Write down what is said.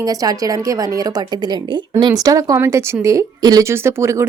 ఇంకా స్టార్ట్ చేయడానికి 1 ఇయర్ పట్టిద్దిలేండి. నేను ఇన్స్టాలో కామెంట్ వచ్చింది, ఇల్లు చూస్తే పూరి.